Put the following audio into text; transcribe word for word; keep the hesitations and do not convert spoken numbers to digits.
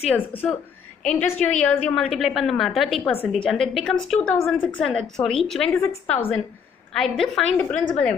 Years. So interest years you multiply பண்ணுமா thirty percentage and it becomes two thousand six hundred, sorry, twenty-six thousand. I find the principal.